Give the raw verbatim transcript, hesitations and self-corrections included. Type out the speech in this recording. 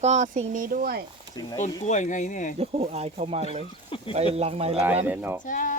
ก็สิ่งนี้ด้วย ต้นกล้วยไงเนี่ย โอ้อายเขามากเลย ไปหลังไหนหลัง ได้ นั้น แล้วเนาะ ใช่